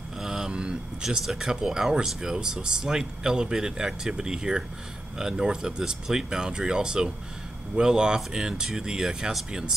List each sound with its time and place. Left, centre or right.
0.2 s vehicle: centre
1.0 s speech: centre